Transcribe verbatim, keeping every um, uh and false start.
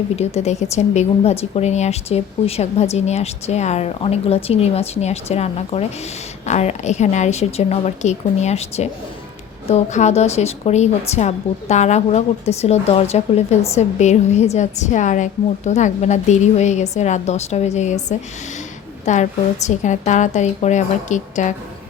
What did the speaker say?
ভিডিওতে দেখেছেন বেগুন ভাজি করে নিয়ে আসছে, পুঁই শাক ভাজি নিয়ে আসছে, আর অনেকগুলো চিংড়ি মাছ নিয়ে আসছে রান্না করে। আর এখানে আরিশের জন্য আবার কেকও নিয়ে আসছে। তো খাওয়া দাওয়া শেষ করেই হচ্ছে আব্বু তাড়াহুড়া করতেছিল, দরজা খুলে ফেলছে, বের হয়ে যাচ্ছে, আর এক মুহূর্ত থাকবে না, দেরি হয়ে গেছে, রাত দশটা বেজে গেছে। তারপর হচ্ছে এখানে তাড়াতাড়ি করে আবার কেকটা।